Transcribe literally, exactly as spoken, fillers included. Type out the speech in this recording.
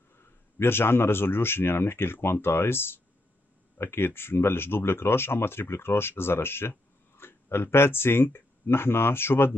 بيرجع عنا resolution، يعني بنحكي ال quantize، أكيد نبلش double croche اما triple croche إذا رشه. ال pad sync، نحن شو بدنا؟